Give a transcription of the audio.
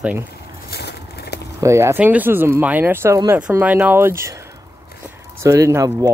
But yeah, I think this was a minor settlement from my knowledge, so it didn't have walls.